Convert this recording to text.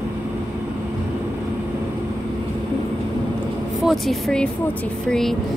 43, 43.